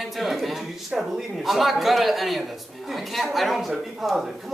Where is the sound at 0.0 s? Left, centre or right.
Centre.